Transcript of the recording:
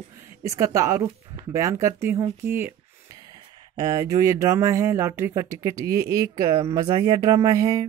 इसका तारुफ बयान करती हूँ कि जो ये ड्रामा है लॉटरी का टिकट, ये एक मज़ाहिया ड्रामा है।